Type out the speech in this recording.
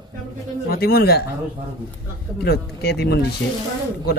Mau timun enggak? Lho, kayak timun dhisik. Engko.